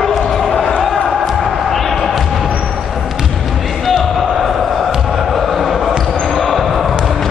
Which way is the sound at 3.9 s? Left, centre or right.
Centre.